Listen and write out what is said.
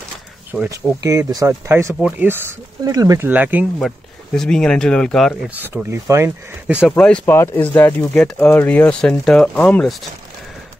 So it's okay. The thigh support is a little bit lacking, but this being an entry-level car, it's totally fine. The surprise part is that you get a rear center armrest.